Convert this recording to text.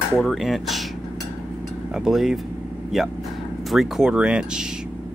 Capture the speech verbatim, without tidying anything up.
Quarter inch, I believe. Yeah, three quarter inch.